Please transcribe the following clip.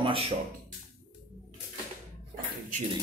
Choque. Tirei.